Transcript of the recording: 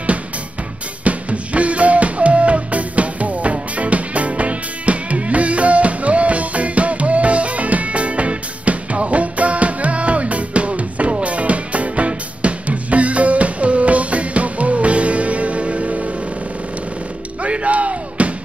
'Cause you don't own me no more. You don't know me no more. I hope by now you know the score. 'Cause you don't own me no more. No, you don't.